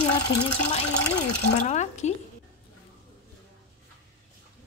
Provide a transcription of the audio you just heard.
Ya adanya cuma ini, ya gimana lagi.